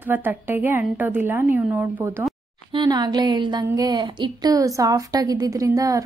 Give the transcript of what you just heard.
ಅಥವಾ ತಟ್ಟೆಗೆ ಅಂಟೋದಿಲ್ಲ, ನೀವು ನೋಡ್ಬೋದು. ನಾನು ಆಗಲೇ ಹೇಳ್ದಂಗೆ ಹಿಟ್ಟು ಸಾಫ್ಟಾಗಿದ್ದಿದ್ದರಿಂದ.